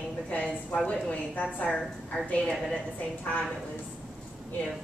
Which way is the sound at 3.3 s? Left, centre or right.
Left.